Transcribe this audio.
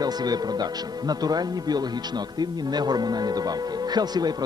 Healthy Way Production. Натуральні біологічно активні негормональні добавки. Healthy Way.